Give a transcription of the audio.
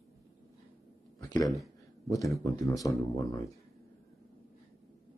Pa kila la, bo tene kontinuason di un bon noiti.